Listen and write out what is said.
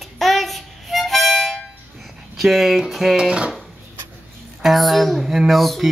H J, K, L, M, N, O, P.